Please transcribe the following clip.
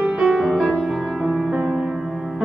(no speech)